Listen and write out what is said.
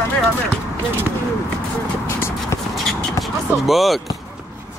I'm here. Buck.